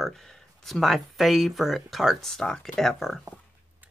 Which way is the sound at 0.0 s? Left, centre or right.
Centre.